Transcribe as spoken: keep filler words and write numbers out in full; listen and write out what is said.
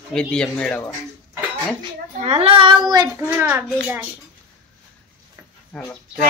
વિદ્યા મેળવવા. હે? હાલો, આવું જ ભણવા બીજાને. હાલો.